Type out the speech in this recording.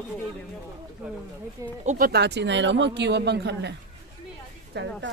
Upa ta chi nai lou maw kiu a bang khat le.